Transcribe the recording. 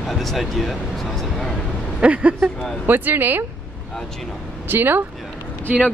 Had this idea, so I was like, all right, let's try it. What's your name? Gino. Gino? Yeah. Gino.